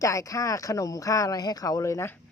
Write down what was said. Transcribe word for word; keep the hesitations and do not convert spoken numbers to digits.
จ่ายค่าขนมค่าอะไรให้เขาเลยนะ